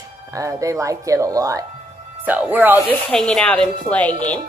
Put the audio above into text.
They like it a lot. So we're all just hanging out and playing.